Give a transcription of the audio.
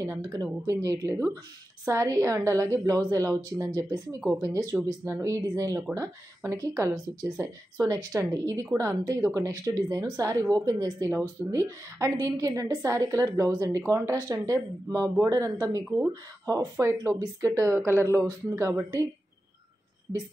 నేను అందుకనే ఓపెన్ చేయట్లేదు. శారీ అండ్ అలాగే బ్లౌజ్ ఎలా వచ్చిందని చెప్పేసి మీకు ఓపెన్ చేసి చూపిస్తున్నాను. ఈ డిజైన్లో కూడా మనకి కలర్స్ వచ్చేసాయి. సో నెక్స్ట్ అండి, ఇది కూడా అంతే, ఇది ఒక next design. Sari open చేస్తే ఇలా వస్తుంది. అండ్ దీనికి ఏంటంటే శారీ కలర్ బ్లౌజ్ అండి. కాంట్రాస్ట్ అంటే మా బోర్డర్ అంతా మీకు హాఫ్ వైట్లో బిస్కెట్ కలర్లో వస్తుంది కాబట్టి.